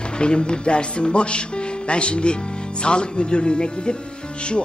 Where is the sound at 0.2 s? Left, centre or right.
Left.